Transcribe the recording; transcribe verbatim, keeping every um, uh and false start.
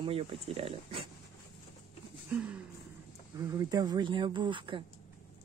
Мы ее потеряли. Ой, довольная обувка.